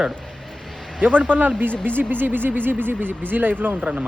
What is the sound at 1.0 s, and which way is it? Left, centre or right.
Speech, right.